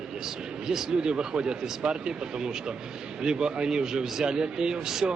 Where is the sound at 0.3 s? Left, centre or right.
Centre.